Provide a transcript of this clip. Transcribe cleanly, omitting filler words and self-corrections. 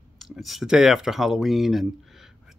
It's the day after Halloween, and I